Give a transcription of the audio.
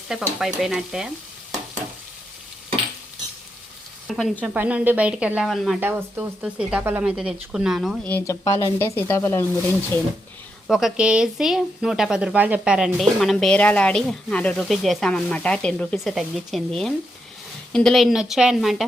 పప్పు అయిపోయినట్టే. కొంచెం పని ఉండి బయటికి వెళ్ళామన్నమాట. వస్తూ వస్తూ సీతాఫలం అయితే తెచ్చుకున్నాను. ఏం చెప్పాలంటే సీతాఫలం గురించి ఒక కేజీ 110 రూపాయలు చెప్పారండి. మనం బేరాలాడి 100 రూపీస్ చేసామన్నమాట. 10 రూపీస్ తగ్గించింది. ఇందులో ఇన్ని వచ్చాయన్నమాట.